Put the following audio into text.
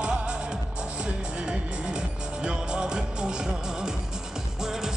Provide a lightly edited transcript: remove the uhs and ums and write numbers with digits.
I say your love in motion. When it's